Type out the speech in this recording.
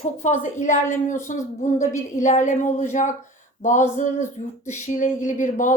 Çok fazla ilerlemiyorsanız bunda bir ilerleme olacak. Bazılarınız yurt dışı ile ilgili bir